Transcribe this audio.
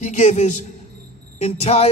He gave his entire